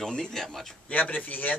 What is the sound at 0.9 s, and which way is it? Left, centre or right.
Speech, left.